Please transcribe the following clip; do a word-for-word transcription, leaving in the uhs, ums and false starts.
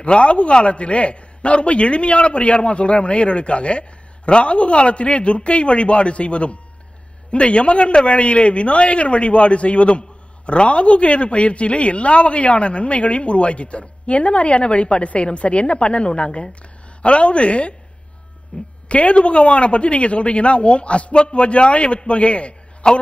ராகு காலத்திலே நான் ரொம்ப எளிமையான பரிகாரமா சொல்றேன் நேயர்களுக்காக. ராகு காலத்திலே துர்க்கை வழிபாடு செய்வதும், இந்த யமகண்ட வேளையிலே விநாயகர் வழிபாடு செய்வதும் ராகு கேது பயிற்சியிலே எல்லா வகையான நன்மைகளையும் உருவாக்கி தரும். என்ன மாதிரியான வழிபாடு செய்யணும் சார்? என்ன பண்ணணும் நாங்க? அதாவது கேது பகவானை பத்தி நீங்க சொல்றீங்கன்னா ஓம் அஸ்வத்வஜாய வித்மகே.